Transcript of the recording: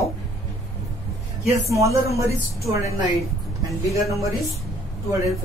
Here smaller number is 209 and bigger number is 204.